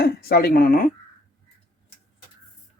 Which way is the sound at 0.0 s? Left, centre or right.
Left.